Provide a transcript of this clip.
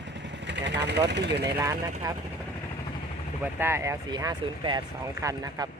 แนะนำรถที่อยู่ในร้านนะครับ คูโบต้า L4508 2 คันนะครับ